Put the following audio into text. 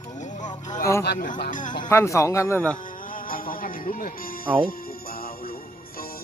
เอา พันเนี่ยสามสอง 1,200 คันนั่นนะ พันสองคันนี่รุดเลย เอา